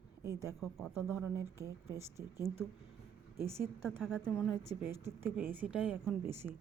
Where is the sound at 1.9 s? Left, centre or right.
Centre.